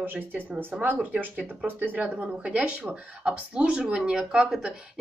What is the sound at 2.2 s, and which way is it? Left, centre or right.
Speech, right.